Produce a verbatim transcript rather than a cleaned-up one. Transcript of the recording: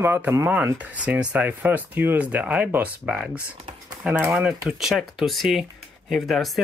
About a month since I first used the iBoss bags, and I wanted to check to see if they're still